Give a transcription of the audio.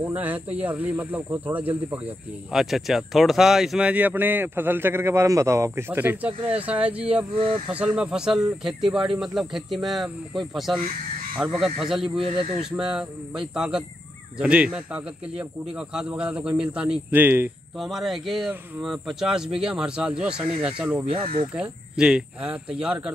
बोना है तो ये अर्ली मतलब थोड़ा जल्दी पक जाती है ये। अच्छा, थोड़ा सा इसमें जी अपने फसल चक्र के बारे में बताओ आप किस तरीके। फसल चक्र ऐसा है जी, अब फसल में फसल खेती बाड़ी मतलब खेती में कोई फसल हर वक्त फसल ही बुए रहे तो उसमें भाई ताकत जमीन में ताकत के लिए अब कूड़ी का खाद वगैरह तो कोई मिलता नहीं जी। तो हमारा है कि 50 बीघे हम हर साल जो सनी रहचा लोबिया बो के जी तैयार कर।